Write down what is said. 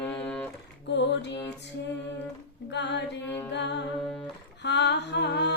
করিছে গারে গা, হা হা।